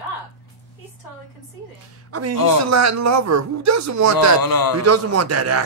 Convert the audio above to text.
Up. He's totally conceding. I mean, he's a Latin lover. Who doesn't want that? No. Who doesn't want that?